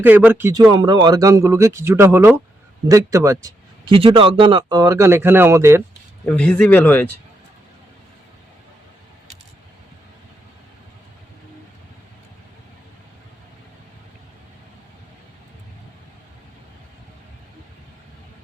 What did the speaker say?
এবার কিছু আমরা অর্গানগুলোকে কিছুটা হলেও দেখতে পাচ্ছি, কিছুটা অর্গান এখানে আমাদের ভিজিবল হয়েছে।